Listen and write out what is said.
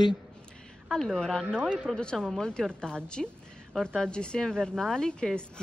Allora, noi produciamo molti ortaggi, ortaggi sia invernali che estivi.